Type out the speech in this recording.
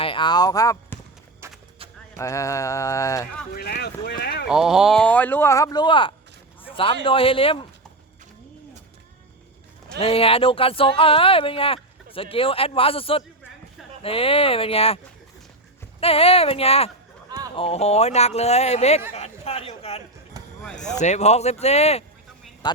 ไม่เอาครับ เอ้ย สวยแล้วสวยแล้ว โอ้โหรั่วครับรั่ว ซ้ำโดยเฮลิม นี่ไงดูการส่งเอ้ยเป็นไง skill advance สุดๆนี่เป็นไง นี่เป็นไง โอ้โหหนักเลยไอ้บิ๊ก ท่าเดียวกัน 16-14